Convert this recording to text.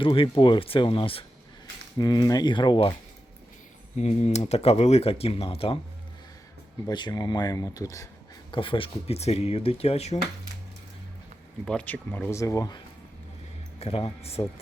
Другий поверх — це у нас ігрова така велика кімната. Бачимо, маємо тут кафешку, піцерію дитячу. Барчик, морозиво. Красота.